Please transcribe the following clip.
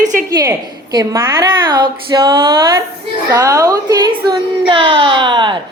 શકીએ કે મારા અક્ષર સૌથી સુંદર.